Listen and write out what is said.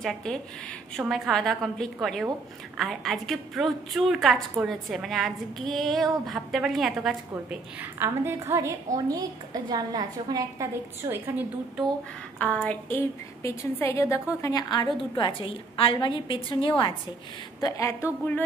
4টে সময় খাওয়া দাওয়া কমপ্লিট করে ও। আর আজকে প্রচুর কাজ করেছে, মানে আজকে ও ভাবতে পারিনি এত কাজ করবে। আমাদের ঘরে অনেক জানলা আছে, ওখানে একটা দেখছো, এখানে দুটো, আর এই পেছন সাইডেও দেখো এখানে আরও দুটো আছে, এই আলমারির পেছনেও আছে। তো এতগুলো।